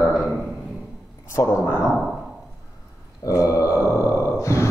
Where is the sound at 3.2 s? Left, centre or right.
Left.